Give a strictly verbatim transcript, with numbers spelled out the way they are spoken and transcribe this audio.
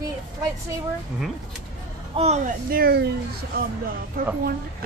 Lightsaber. Mm-hmm. Um, there's um the purple oh. one.